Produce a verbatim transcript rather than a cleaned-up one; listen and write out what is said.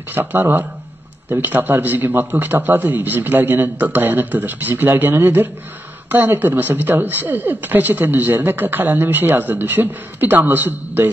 Kitaplar var. Tabii kitaplar bizim gibi matbu kitaplar da değil. Bizimkiler gene dayanıklıdır. Bizimkiler gene nedir? Dayanıklıdır. Mesela bir peçetenin üzerinde kalemle bir şey yazdığını düşün. Bir damla su.